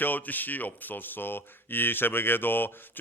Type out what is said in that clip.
채워주시옵소서. 이 새벽에도.